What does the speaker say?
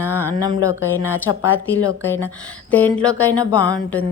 అన్నంలోకైనా, చపాతీలోకైనా, దేంట్లోకైనా బాగుంటుంది.